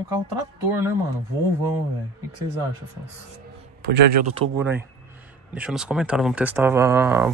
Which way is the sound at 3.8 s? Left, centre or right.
Right.